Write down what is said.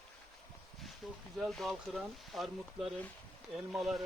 Çok güzel dal kıran armutlarım, elmalarım.